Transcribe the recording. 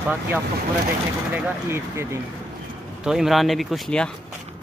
बाकी आपको पूरा देखने को मिलेगा ईद के दिन। तो इमरान ने भी कुछ लिया।